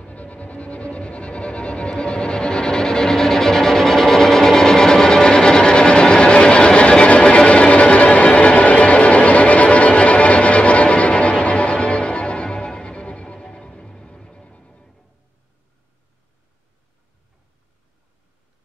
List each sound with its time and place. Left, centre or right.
0.0 s music: left